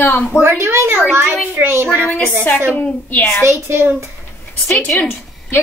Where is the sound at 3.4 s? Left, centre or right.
Right.